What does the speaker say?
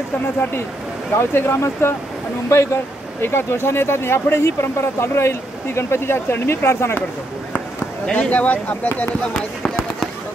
करण्यासाठी गावचे ग्रामस्थ आणि मुंबईकर एका जोशाने येतात. यापुढे ही परंपरा चालू राहील, ती गणपतीच्या चरणी मी प्रार्थना करतो. धन्यवाद आपल्या चॅनलला माहिती दिल्याबद्दल.